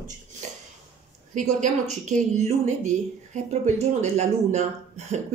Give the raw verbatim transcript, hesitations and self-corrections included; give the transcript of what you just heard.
Ricordiamoci che il lunedì è proprio il giorno della luna.